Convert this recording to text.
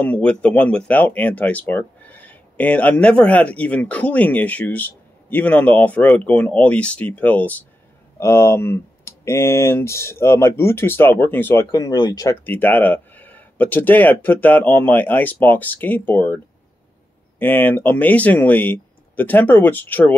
With the one without Antispark, and I've never had even cooling issues, even on the off-road, going all these steep hills. My Bluetooth stopped working, so I couldn't really check the data. But today I put that on my Icebox skateboard, and amazingly, the temperature